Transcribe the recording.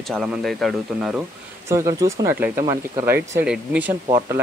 చాలామంది అయితే అడుగుతున్నారు. సో ఇక్కడ చూసుకున్నట్లయితే మనకి ఇక్కడ right side admission portal.